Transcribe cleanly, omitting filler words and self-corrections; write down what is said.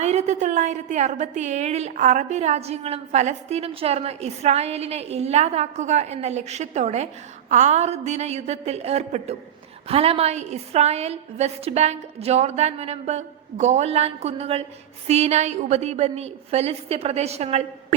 1967 അറബി രാജ്യങ്ങളും ഫലസ്തീനും ചേർന്ന് ഇസ്രായേലിനെ ഇല്ലാതാക്കുക എന്ന ലക്ഷ്യത്തോടെ 6 ദിന യുദ്ധത്തിൽ ഏർപ്പെട്ടു. ഫലമായി Israel, west bank, Jordan മുനമ്പ്, ഗോലാൻ കുന്നുകൾ, സീനായ് ഉപദ്വീപ് എന്നീ ഫെലിസ്ത്യ പ്രദേശങ്ങൾ